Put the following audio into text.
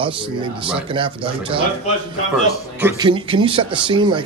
Us and maybe the second half of the hotel. First. Can you set the scene? Like,